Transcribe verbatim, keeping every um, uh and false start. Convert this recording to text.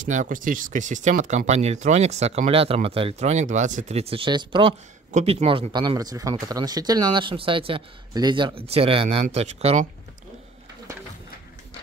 Акустическая система от компании Eltronic с аккумулятором от Eltronic двадцать тридцать шесть Pro. Купить можно по номеру телефона, который на щите, на нашем сайте лидер тире эн эн точка ру.